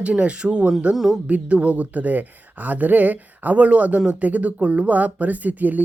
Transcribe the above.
ಗಾಜಿನ ಶೂ ಒಂದನ್ನು ಬಿದ್ದು ಹೋಗುತ್ತದೆ. ಆದರೆ ಅವಳು ಅದನ್ನು ತೆಗೆದುಕೊಳ್ಳುವ ಪರಿಸ್ಥಿತಿಯಲ್ಲಿ.